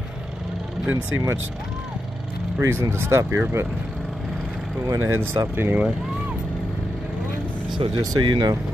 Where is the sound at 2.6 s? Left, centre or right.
Right.